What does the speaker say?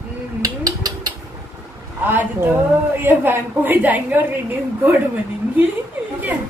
आज तो ये बैंक में जाएंगे और रिडीम कोड बनेंगी।